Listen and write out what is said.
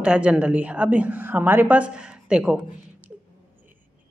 है जनरली। अभी हमारे पास देखो।